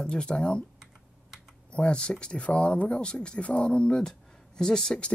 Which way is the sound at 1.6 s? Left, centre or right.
Left.